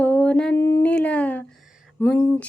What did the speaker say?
నన్నిలా.